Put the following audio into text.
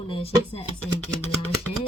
နဲ့ရှေ့ဆက်အဆင်ပြေမလားရှင်။